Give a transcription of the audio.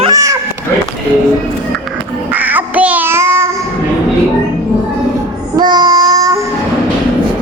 Birthday.